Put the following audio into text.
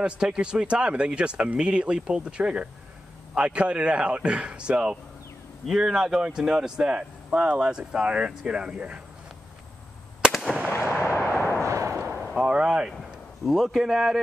To take your sweet time, and then you just immediately pulled the trigger. I cut it out, so you're not going to notice that. Well, laissez fire, let's get out of here. All right, looking at it.